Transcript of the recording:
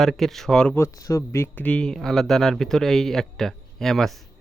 Market সর্বোচ্চ বিক্রি আলাদা দানার ভিতর এই একটা অ্যামাস।